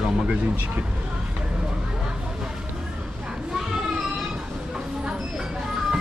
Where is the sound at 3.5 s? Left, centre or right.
Centre.